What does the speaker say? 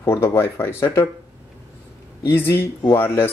For the Wi-Fi setup. Easy wireless.